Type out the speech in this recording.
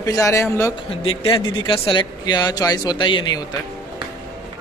पे जा रहे हैं हम लोग, देखते हैं दीदी का सेलेक्ट क्या चॉइस होता है या नहीं होता है।